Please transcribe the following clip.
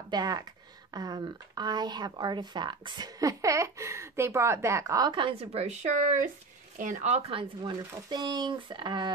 Back. I have artifacts. They brought back all kinds of brochures and all kinds of wonderful things.